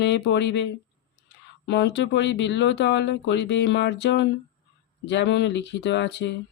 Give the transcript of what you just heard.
পড়িবে। মন্ত্র পড়ি বিল্বদল করিবে মার্জন, যেমন লিখিত আছে।